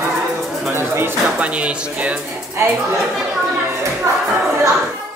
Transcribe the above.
Nazwiska panieńskie.